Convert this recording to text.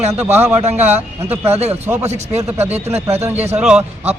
ఎంతో బాహాబాటంగా ఎంతో పెద్ద సూపర్ 6 పేరుతో పెద్ద ఎత్తున ప్రచారం చేశారో ఆ.